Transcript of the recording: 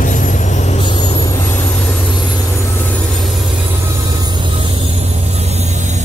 (no speech)